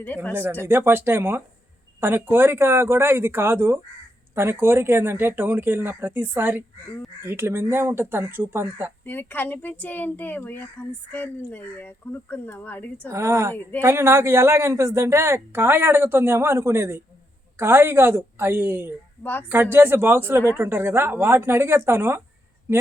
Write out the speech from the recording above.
తినలేదండి, ఇదే first time. తన కోరిక కూడా ఇది కాదు. తన కోరిక ఏంటంటే టౌన్కి వెళ్ళిన ప్రతిసారి వీటి మీదే ఉంటుంది తన చూపు అంతా. నేను కనిపించే అంటే పనసకాయలు ఉన్నాయ్యా, కొనుక్కుందామా అడిగి చూద్దామా ఇదే. కానీ నాకు ఎలా కనిపిస్తుంది అంటే కాయ అడుగుతుందేమో అనుకునేది. కాయ కాదు, అవి బాక్స్ కట్ చేసి బాక్స్లో పెట్టుంటారు కదా, వాటిని అడిగేస్తాను.